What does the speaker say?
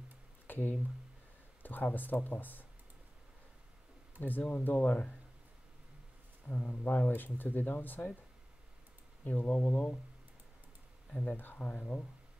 Came to have a stop loss. New Zealand dollar violation to the downside, new lower low and then high low.